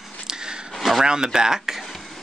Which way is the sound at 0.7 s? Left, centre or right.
Centre.